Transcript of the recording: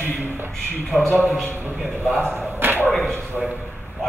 She comes up and she's looking at the glasses I'm recording, and she's like, why